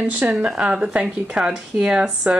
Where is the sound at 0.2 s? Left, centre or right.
Right.